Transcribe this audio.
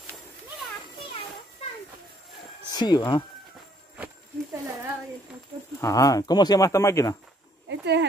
Mira, aquí hay bastante. Sí, va. Aquí está el arado y el tractor. Ajá. ¿Cómo se llama esta máquina? Este es